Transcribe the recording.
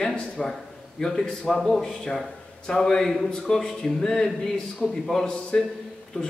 Zwycięstwach i o tych słabościach całej ludzkości my, biskupi polscy, którzy